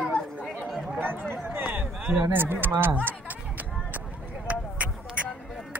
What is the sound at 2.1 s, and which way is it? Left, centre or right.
Speech, right.